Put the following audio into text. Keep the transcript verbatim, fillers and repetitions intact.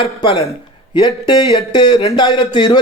நற்பலன் எட்டு எட்டு ரெண்டாயிரத்தி இருபத்தி.